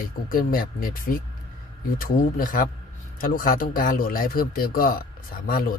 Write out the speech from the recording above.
Google Map Netflix YouTube นะครับ ถ้าลูกค้าต้องการโหลดไลฟ์เพิ่มเติมก็สามารถโหลด